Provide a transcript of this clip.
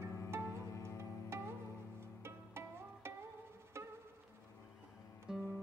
(no speech)